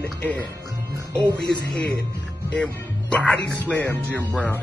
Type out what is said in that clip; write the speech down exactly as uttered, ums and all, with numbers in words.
The air, over his head, and body slammed Jim Brown.